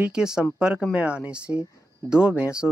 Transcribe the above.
के संपर्क में आने से दो भैंसों।